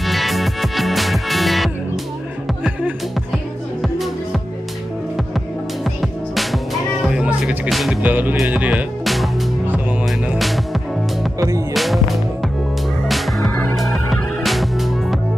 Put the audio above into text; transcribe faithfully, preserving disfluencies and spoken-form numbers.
Oh, yang masih kecil-kecil dipelihara dulu ya jadi ya. Sama mainan. Oh iya.